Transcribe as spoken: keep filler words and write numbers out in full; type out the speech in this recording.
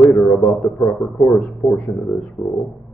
Later about the proper course portion of this rule.